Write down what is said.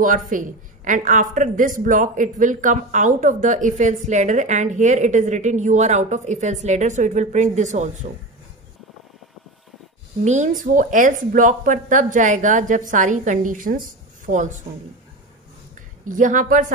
Are fail, and after this block it will come out of the if else ladder, and here it is written you are out of if else ladder, so it will print this also. Means वो else block पर तब जाएगा जब सारी conditions false होंगी। यहाँ पर।